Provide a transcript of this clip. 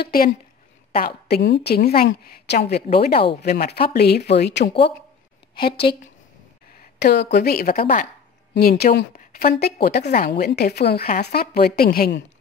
Tiên, tạo tính chính danh trong việc đối đầu về mặt pháp lý với Trung Quốc. Hết trích. Thưa quý vị và các bạn, nhìn chung, phân tích của tác giả Nguyễn Thế Phương khá sát với tình hình.